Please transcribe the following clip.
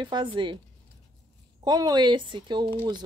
Fazer. Como esse que eu uso.